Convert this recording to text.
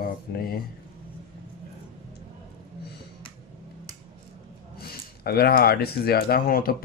आपने अगर hard disk ज़्यादा हो तो।